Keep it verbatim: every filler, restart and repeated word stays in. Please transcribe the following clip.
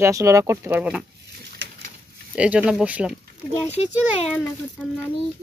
আসলে ওরা করতে পারবো না, এই জন্য বসলাম। গ্যাসে চুলায় রান্না করতাম নানি।